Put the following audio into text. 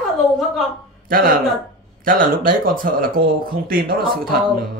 Luôn á con. Chắc là lúc đấy con sợ là cô không tin đó là sự thật nữa.